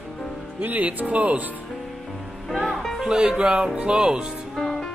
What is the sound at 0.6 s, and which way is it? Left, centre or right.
Speech, right.